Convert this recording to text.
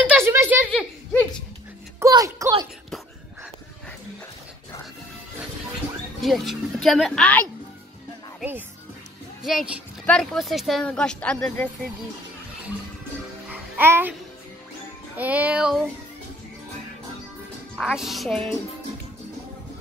Tá se mexendo, gente. Corre, corre. Gente, aqui é meu... Ai! Meu nariz. Gente, espero que vocês tenham gostado desse vídeo. Eu achei.